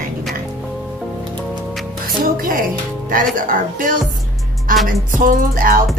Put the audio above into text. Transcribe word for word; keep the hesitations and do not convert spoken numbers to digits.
ninety-nine. So okay, that is our bills um, and totaled out.